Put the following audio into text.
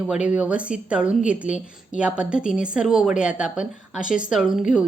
वडे व्यवस्थित तळून घेतले. या पद्धतीने सर्व वडे आता आपण असेच तळून घेऊ.